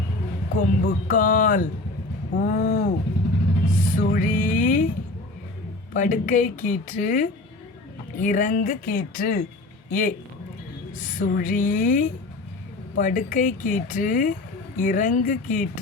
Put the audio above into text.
கொம்புக்கால். ஊ சுழி படுக்கை கீற்று இறங்கு கீற்று. ஏ சுழி படுக்கை கீற்று இறங்கு கீற்று.